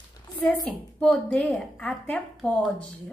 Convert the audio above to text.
Dizer assim, poder até pode.